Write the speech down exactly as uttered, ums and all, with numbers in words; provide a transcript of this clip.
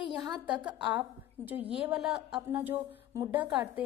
यहाँ तक आप जो ये वाला अपना जो मुड्डा काटते।